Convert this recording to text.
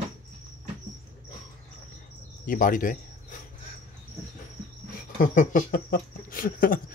이게 말이 돼?